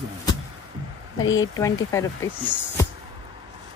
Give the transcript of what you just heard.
ಬರೀ 825 ರುಪೀಸ್.